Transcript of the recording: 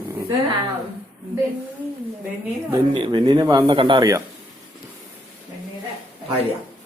ബെന്നിനെ വന്ന കണ്ടാ അറിയാം. ഭാര്യ.